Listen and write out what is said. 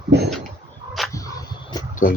Так.